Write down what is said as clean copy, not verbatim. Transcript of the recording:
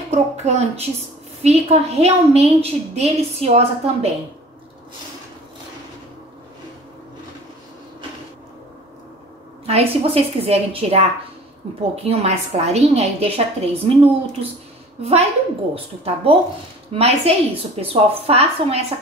Crocantes, fica realmente deliciosa também. Aí, se vocês quiserem tirar um pouquinho mais clarinha, aí deixa 3 minutos, vai do gosto, tá bom? Mas é isso, pessoal, façam essa.